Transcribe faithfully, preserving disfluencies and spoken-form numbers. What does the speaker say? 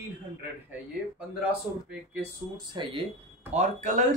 Hundred है ये, पंद्रह सौ रुपए के सूट्स है ये। और कलर।